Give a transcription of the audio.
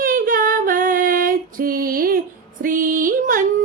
వచ్చి శ్రీమన్.